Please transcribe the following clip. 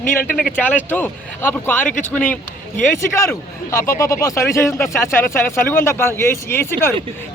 నేనంటే నాకు చాలా ఇష్టం. అప్పుడు కారు ఎక్కించుకుని ఏసీ కారు, అబ్బాబ్బాబ్బా చలి చేసిందా, చలి ఉందబ్బా, ఏసీ కారు.